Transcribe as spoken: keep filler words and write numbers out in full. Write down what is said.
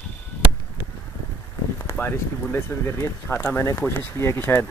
बारिश की बूंदें इस पर भी गिर रही है। छाता मैंने कोशिश की है कि शायद।